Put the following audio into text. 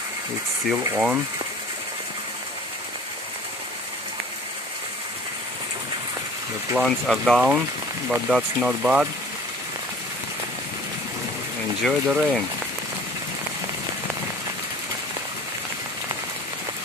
It's still on. The plants are down, but that's not bad. Enjoy the rain.